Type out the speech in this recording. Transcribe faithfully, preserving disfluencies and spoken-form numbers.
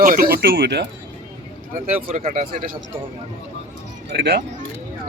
কত কত এটা? এটাতে উপরে কাটা আছে, এটা শক্ত হবে। আর এটা?